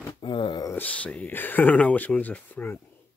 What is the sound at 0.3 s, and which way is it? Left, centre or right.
Speech, left.